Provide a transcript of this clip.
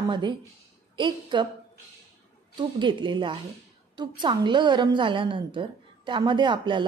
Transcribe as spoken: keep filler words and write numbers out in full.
मध्ये एक कप तूप घेतलेलं आहे. तूप चांगलं गरम झाल्यानंतर त्यामध्ये आपल्याला.